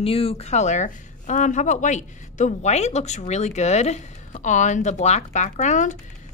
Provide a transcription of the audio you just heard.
New color. How about white? The white looks really good on the black background.